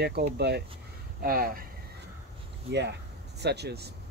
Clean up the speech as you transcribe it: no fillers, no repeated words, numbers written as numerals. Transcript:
Vehicle, but yeah, such as.